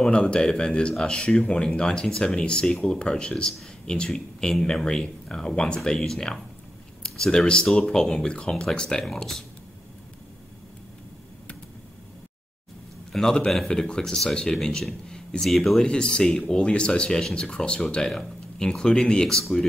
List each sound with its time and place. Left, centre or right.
0.0 s speech: centre
13.1 s a man's voice: centre
15.9 s speech: centre